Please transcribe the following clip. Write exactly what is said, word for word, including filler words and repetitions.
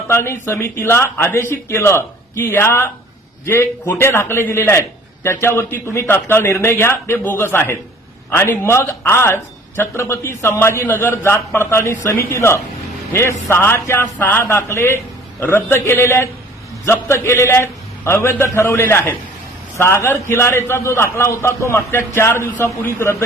पडताळणी समितीला आदेशित केलं की या जे खोटे दाखले दिलेले आहेत त्याच्यावरती तुम्ही तात्काळ निर्णय घ्या, ते बोगस आहेत. आणि मग आज छत्रपती संभाजीनगर जात पडताळणी समितीनं हे सहाच्या सहा दाखले रद्द केलेले आहेत, जप्त केलेले आहेत, अवैध ठरवलेले आहेत. सागर खिलारेचा जो दाखला होता तो मागच्या चार दिवसापूर्वीच रद्द.